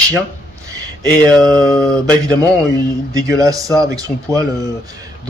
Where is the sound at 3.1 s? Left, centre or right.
Centre.